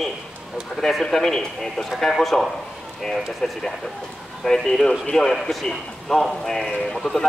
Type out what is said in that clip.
拡大するために、社会保障、私たちで働いている医療や福祉の、元とな